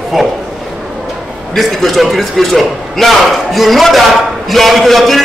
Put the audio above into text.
4. This equation 3, this equation. Now you know that your equation 3.